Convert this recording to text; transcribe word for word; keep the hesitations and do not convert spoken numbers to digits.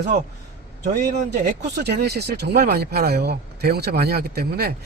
그래서 저희는 이제 에쿠스 제네시스를 정말 많이 팔아요. 대형차 많이 하기 때문에.